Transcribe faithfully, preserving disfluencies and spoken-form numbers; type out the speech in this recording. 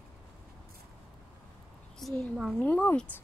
Ik zie helemaal niemand.